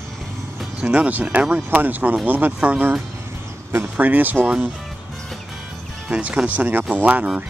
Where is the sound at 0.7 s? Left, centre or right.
Right.